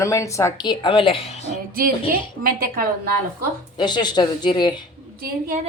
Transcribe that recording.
ಮೆಣಸು ಹಾಕಿ ಆಮೇಲೆ? ಜೀರಿಗೆ, ಮೆಂತ್ಯಕಾಳು ಒಂದು 4. ಎಷ್ಟೆಷ್ಟು ಅದು ಜೀರಿಗೆ? ಜೀರಿಗೆ.